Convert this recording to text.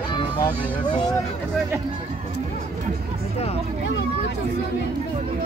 Evo kuću.